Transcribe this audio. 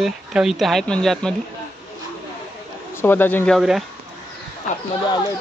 तेव्हा इथे आहेत म्हणजे आतमध्ये सोबत अजिंक्य वगैरे आहे. आतमध्ये आलो.